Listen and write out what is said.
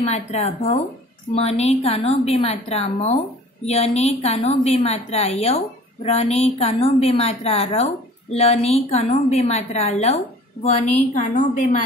માત્રા ભવ, મને કાનો બે માત્રા મૌ, યને કાનો બે માત્રા યૌ, રને કાનો બે માત્રા રૌ, લને કાનો બે માત્રા લવ, વને કાનો બે.